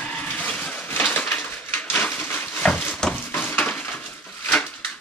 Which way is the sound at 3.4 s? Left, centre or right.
Left.